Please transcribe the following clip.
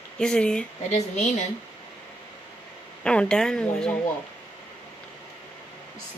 Yes, it is. That doesn't mean nothing. I don't die no Whoa, whoa, whoa.